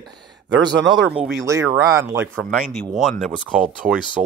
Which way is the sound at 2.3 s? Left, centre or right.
Centre.